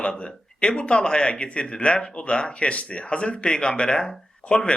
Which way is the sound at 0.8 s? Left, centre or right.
Left.